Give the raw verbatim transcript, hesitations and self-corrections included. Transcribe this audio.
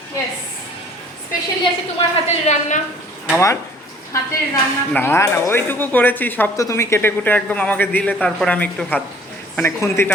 Yes, specially আছে তোমার হাতের রান্না। আমার হাতের রান্না। না না, ওইটুকু করেছি, সব তো তুমি কেটে কুটে একদম আমাকে দিলে, তারপরে আমি একটু হাত মানে খুন্তিটা।